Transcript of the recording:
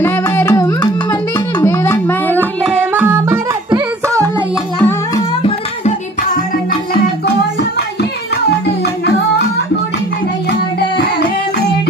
வரும் வந்திருந்து மாமரத்து சோலையெல்லாம் மதுரகவி பாட நல்ல கோலமயிலோடு குடி விளையாட.